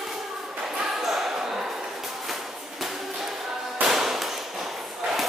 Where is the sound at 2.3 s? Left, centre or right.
Centre.